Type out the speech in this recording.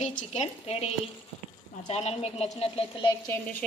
Chicken ready. మా channel మీకు నచ్చినట్లయితే లైక్ చేయండి.